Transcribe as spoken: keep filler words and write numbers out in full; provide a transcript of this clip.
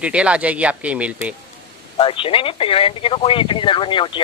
Detail आ जाएगी आपके email पे। अच्छा, नहीं नहीं, पेमेंट की तो कोई इतनी जरूरत नहीं होती।